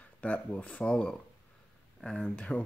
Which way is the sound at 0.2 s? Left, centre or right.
Centre.